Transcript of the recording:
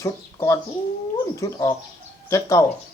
ชุดก่อนพูนชุดออก79